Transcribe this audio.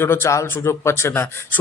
জন্য চাল সুযোগ পাচ্ছে না।